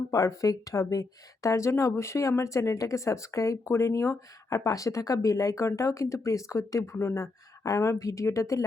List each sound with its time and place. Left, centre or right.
0.1 s speech: left